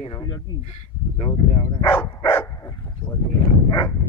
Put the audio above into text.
¿No? Aquí. 2 o 3 horas.